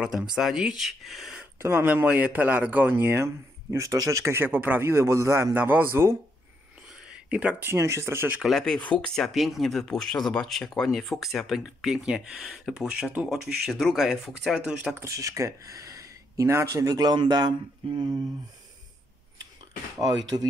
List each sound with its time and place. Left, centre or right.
0.0 s speech: centre
1.6 s speech: right
2.0 s speech: centre
3.3 s speech: right
4.9 s speech: right
5.5 s speech: right
7.2 s speech: centre
7.7 s speech: right
8.4 s speech: centre
8.6 s speech: centre
9.1 s speech: centre
15.0 s speech: right
16.8 s speech: right
20.0 s speech: right